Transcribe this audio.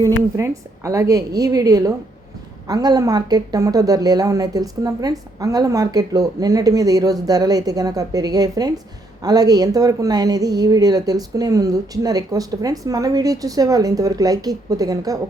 Evening friends. అలాగే ఈ వీడియోలో అంగళ్ళ మార్కెట్ టమాటో ధరలు ఎలా ఉన్నాయో తెలుసుకుందాం ఫ్రెండ్స్. అంగళ్ళ మార్కెట్లో నిన్నటి మీద ఈరోజు ధరలు అయితే కనుక పెరిగాయి ఫ్రెండ్స్. అలాగే ఎంతవరకు ఉన్నాయనేది ఈ వీడియోలో తెలుసుకునే ముందు చిన్న రిక్వెస్ట్ ఫ్రెండ్స్, మన వీడియో చూసే వాళ్ళు ఇంతవరకు లైక్ ఇవ్వకపోతే కనుక.